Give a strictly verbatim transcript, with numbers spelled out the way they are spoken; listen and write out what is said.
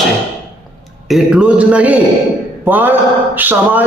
એટલું જ નહીં, પણ સમાજ.